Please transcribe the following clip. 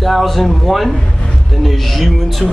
2001, then there's you in